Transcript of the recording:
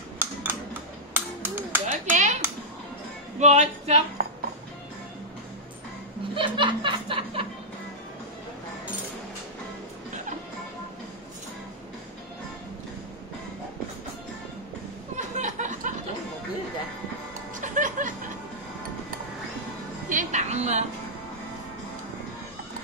Rửa chén. Rồi xong. Chén một đứa vậy? Chén tặng mà.